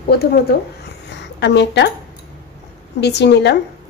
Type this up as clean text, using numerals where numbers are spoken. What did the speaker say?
প্রথমত আমি একটা বিচি নিলাম।